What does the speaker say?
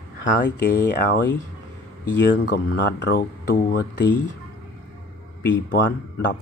ហើយគេឲ្យយើងកំណត់រកតួទី2010។